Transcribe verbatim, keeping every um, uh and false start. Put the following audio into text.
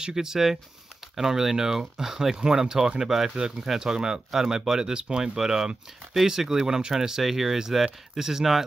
You could say. I don't really know like what I'm talking about. I feel like I'm kind of talking about out of my butt at this point, but um, basically what I'm trying to say here is that this is not